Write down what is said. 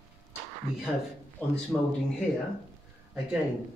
We have on this moulding here, again,